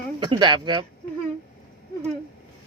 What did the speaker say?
ดับครับ